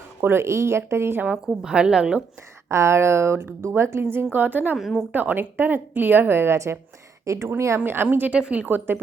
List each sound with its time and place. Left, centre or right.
0.2 s speech: right
1.2 s a woman's voice: centre
2.6 s a woman's voice: right
4.8 s a woman's voice: centre
5.1 s a woman's voice: right
8.0 s a woman's voice: centre